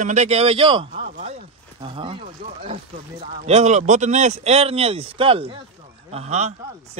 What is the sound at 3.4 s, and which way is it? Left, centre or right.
Speech, right.